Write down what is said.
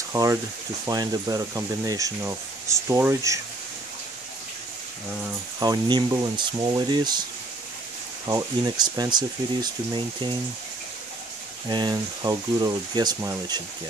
Hard to find a better combination of storage, how nimble and small it is, how inexpensive it is to maintain, and how good of a gas mileage it gets.